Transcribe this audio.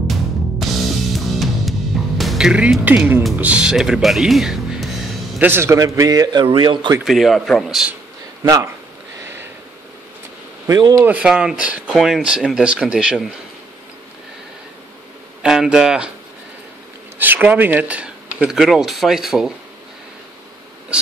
Greetings, everybody. This is going to be a real quick video, I promise. Now, we all have found coins in this condition, and scrubbing it with good old faithful.